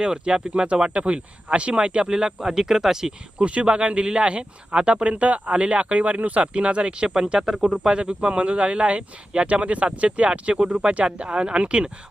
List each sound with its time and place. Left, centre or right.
0.0 s speech: right
3.3 s speech: right
7.3 s speech: centre
7.9 s speech: right